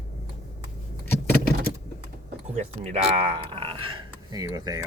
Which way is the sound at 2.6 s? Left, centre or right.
Right.